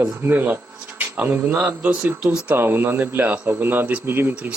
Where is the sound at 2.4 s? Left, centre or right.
Right.